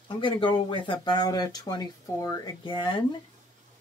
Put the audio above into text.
I'm going to go with about a 24 again.